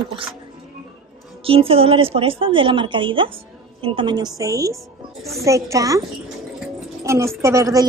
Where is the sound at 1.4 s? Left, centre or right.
Centre.